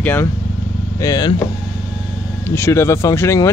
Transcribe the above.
Again, and you should have a functioning window.